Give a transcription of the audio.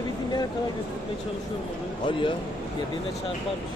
Bildiğim yere kadar götürmeye çalışıyorum onu. Hadi ya. Ya birine çarpar bir şey.